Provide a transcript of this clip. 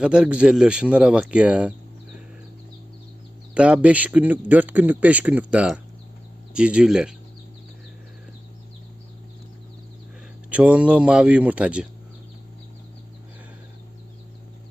Kadar güzeller, şunlara bak ya. Daha 5 günlük, 4 günlük, 5 günlük daha. Civcivler. Çoğunluğu mavi yumurtacı.